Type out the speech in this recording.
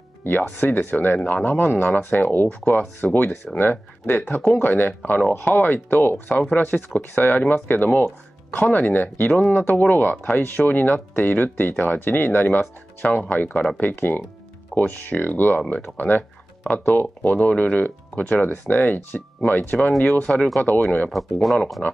安いですよね。7万7000往復はすごいですよね。で、今回ね、ハワイとサンフランシスコ記載ありますけども、かなりね、いろんなところが対象になっているっていった感じになります。上海から北京、広州、グアムとかね。あと、ホノルル、こちらですね。まあ一番利用される方多いのはやっぱりここなのかな。